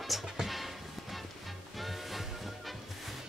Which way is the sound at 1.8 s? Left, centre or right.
Centre.